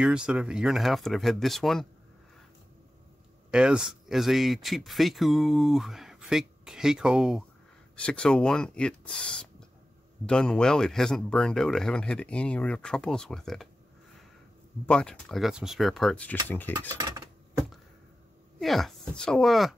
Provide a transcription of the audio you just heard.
Years that I've, a year and a half that I've had this one, as a cheap fake Hakko 601, it's done well. It hasn't burned out. I haven't had any real troubles with it. But I got some spare parts just in case. Yeah, so